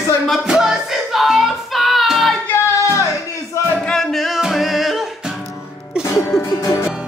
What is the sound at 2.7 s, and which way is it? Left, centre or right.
Music, left.